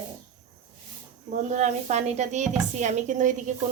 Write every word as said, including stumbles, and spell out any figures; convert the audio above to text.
বন্ধুরা, আমি পানিটা দিয়ে দিছি। আমি কিন্তু এদিকে কোনো